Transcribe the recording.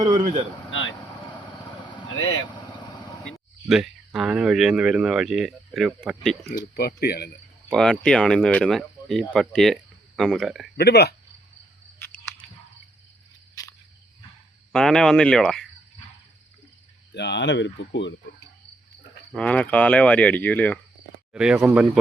ഒരുമിച്ചായിരുന്നു. ദേ ആന വഴിയെന്ന് വരുന്ന വഴിയെ ഒരു പട്ടി. ഒരു പട്ടിയാണിത്. പട്ടിയാണിന്ന് വരുന്നത്. ഈ പട്ടിയെ നമുക്ക് വിടിപ്പാ. ആന വന്നില്ലോടാ? ആന വരും, പൊക്കു എടുത്തു. ആന കാലേ വാരി അടിക്കൂലയോ? ചെറിയ കൊമ്പൻ.